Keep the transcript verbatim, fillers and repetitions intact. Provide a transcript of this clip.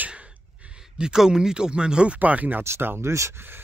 Die komen niet op mijn hoofdpagina te staan. Dus.